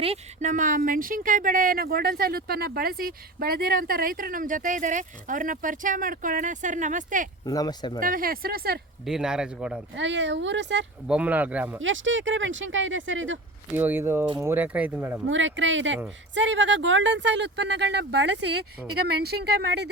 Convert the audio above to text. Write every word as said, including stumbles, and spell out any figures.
ನಮ್ಮ ಮೆಣಸಿನ್ಕಾಯಿ ಬೆಳೆಯನ್ನು ಗೋಲ್ಡನ್ ಸಾಯಿಲ್ ಉತ್ಪನ್ನ ಬಳಸಿ ಬೆಳೆದಿರೋಂಥ ರೈತರು ನಮ್ಮ ಜೊತೆ ಇದ್ದಾರೆ. ಅವ್ರನ್ನ ಪರಿಚಯ ಮಾಡ್ಕೊಳ್ಳೋಣ. ಸರ್, ನಮಸ್ತೆ. ನಮಸ್ತೆ ಮೇಡಮ್. ತಮ್ಮ ಹೆಸರು ಸರ್? ಡಿ ನಾಗರಾಜ್ ಗೌಡ ಅಂತ. ಆ, ಎ- ಊರು ಸರ್? ಬೊಮ್ಮನಾಳ್ ಗ್ರಾಮ. ಎಷ್ಟು ಎಕರೆ ಮೆಣಸಿನ್ಕಾಯಿ ಇದೆ ಸರ್ ಇದು? ಇವಾಗ ಇದು ಮೂರು ಎಕರೆ ಐತಿ ಮೇಡಮ್. ಮೂರ್ ಎಕರೆ ಇದೆ ಸರ್. ಇವಾಗ ಗೋಲ್ಡನ್ ಸಾಯಿಲ್ ಉತ್ಪನ್ನಗಳನ್ನ ಬಳಸಿ ಈಗ ಮೆಣಸಿನ್ಕಾಯಿ ಮಾಡಿದ್ರೆ.